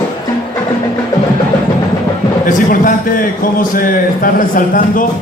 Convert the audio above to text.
Es importante cómo se está resaltando.